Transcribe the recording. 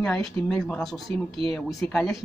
este mesmo raciocínio que eu, e se calhar.